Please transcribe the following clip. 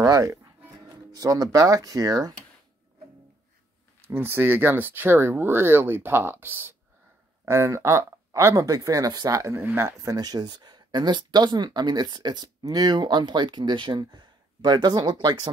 Right. So on the back here, you can see, again, this cherry really pops. And I'm a big fan of satin and matte finishes. And this doesn't, I mean, it's new, unplayed condition, but it doesn't look like some